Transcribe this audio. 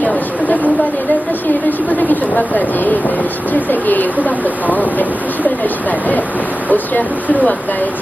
19세기 후반에는 사실은 19세기 중반까지 17세기 후반부터 180여 년 시간을 오스트리아 합스부르크 왕가의.